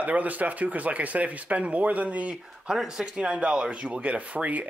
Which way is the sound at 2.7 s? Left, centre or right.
Centre.